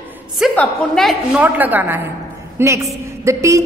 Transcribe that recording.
सिर्फ आपको नॉट लगाना है। Next, the